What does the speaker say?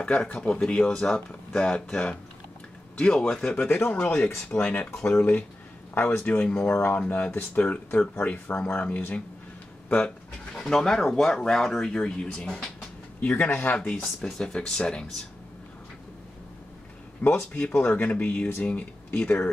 I've got a couple of videos up that deal with it, but they don't really explain it clearly. I was doing more on this third-party firmware I'm using. But no matter what router you're using, you're going to have these specific settings. Most people are going to be using either